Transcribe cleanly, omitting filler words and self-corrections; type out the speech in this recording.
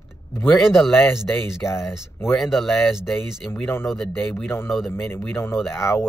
We're in the last days, guys. We're in the last days, and we don't know the day. We don't know the minute. We don't know the hour.